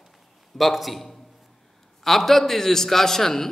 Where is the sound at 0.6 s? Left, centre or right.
Centre.